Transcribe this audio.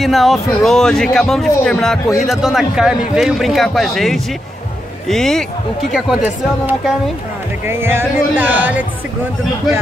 Na off-road, acabamos de terminar a corrida, a Dona Carmen veio brincar com a gente. E o que que aconteceu, Dona Carmen? Olha, ganhei a medalha de segundo lugar.